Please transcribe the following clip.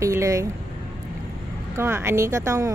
ปีเลย ก็อันนี้ก็ต้อง